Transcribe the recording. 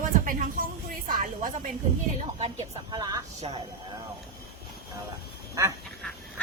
ว่าจะเป็นทั้งห้องผู้โดยสารหรือว่าจะเป็นพื้นที่ในเรื่องของการเก็บสัมภาระ ใช่แล้ว เอาละอ่ะ นะคะ